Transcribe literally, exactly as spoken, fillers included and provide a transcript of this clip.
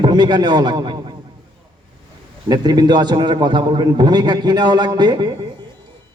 ভূমিকা নেওয়া লাগবে। নেতৃবৃন্দ আছেন, ওনারা কথা বলবেন। ভূমিকা কি নেওয়া লাগবে?